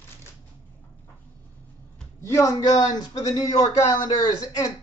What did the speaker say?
Young Guns for the New York Islanders,